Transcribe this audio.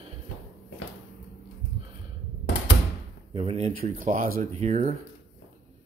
You have an entry closet here.